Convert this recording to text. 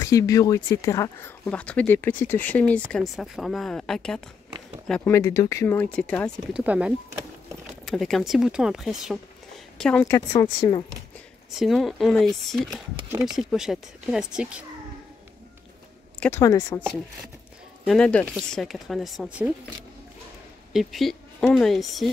Bureau, etc. On va retrouver des petites chemises comme ça, format A4. Voilà, pour mettre des documents, etc. C'est plutôt pas mal. Avec un petit bouton à pression. 44 centimes. Sinon, on a ici des petites pochettes élastiques. 89 centimes. Il y en a d'autres aussi à 89 centimes. Et puis, on a ici